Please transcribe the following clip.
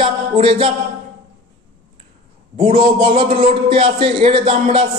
যাক উড়ে যাক। বুড়ো বলদ লড়তে আসে এড়ে দামড়া।